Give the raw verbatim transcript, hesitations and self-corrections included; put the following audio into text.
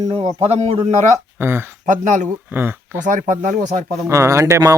పదమూడున్నర, ఆ, పద్నాలుగు. ఆ. ఒకసారి పద్నాలుగు, ఒకసారి పదమూడు. ఆ, అంటే మా.